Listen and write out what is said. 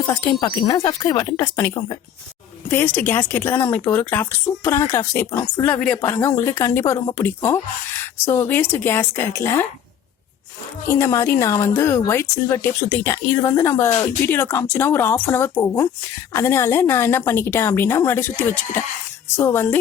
First time பார்க்குறீங்கன்னா subscribe button press பண்ணிக்கோங்க. Waste கேஸ்கெட்டில் தான் நம்ம இப்போ ஒரு கிராஃப்ட், சூப்பரான கிராஃப்ட் செய்ய போகிறோம். ஃபுல்லாக வீடியோ பாருங்கள், உங்களுக்கு கண்டிப்பாக ரொம்ப பிடிக்கும். ஸோ வேஸ்ட்டு கேஸ்கெட்டில் இந்த மாதிரி நான் வந்து white silver tape சுற்றிக்கிட்டேன். இது வந்து நம்ம வீடியோவில் காமிச்சுன்னா ஒரு of an hour போகும். அதனால் நான் என்ன பண்ணிக்கிட்டேன் அப்படின்னா முன்னாடி சுற்றி வச்சுக்கிட்டேன். ஸோ வந்து